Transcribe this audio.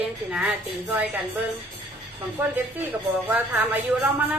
จังซี่นะตีซอยกันเบิ่ง บางคน FC ก็บอกว่าถามอายุเรามานำ